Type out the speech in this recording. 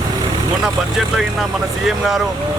మొన్న బడ్జెట్లో ఇన్న మన సీఎం గారు.